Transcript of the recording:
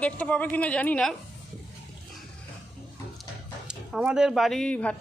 দেখতে পাবে কিনা জানি না। আমাদের বাড়ি।